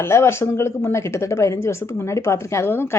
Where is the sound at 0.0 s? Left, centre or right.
Left.